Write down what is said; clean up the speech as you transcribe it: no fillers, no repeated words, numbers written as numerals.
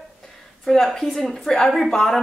For that piece, and for every bottom.